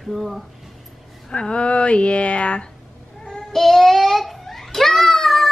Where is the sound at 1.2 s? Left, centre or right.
Left.